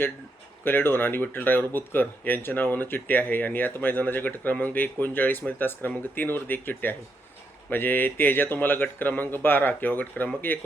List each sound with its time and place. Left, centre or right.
0.6 s speech: left